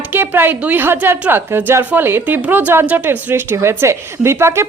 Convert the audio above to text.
আটকে প্রায় 2000 ট্রাক, যার ফলে তীব্র যানজটের সৃষ্টি হয়েছে। বিপাকে।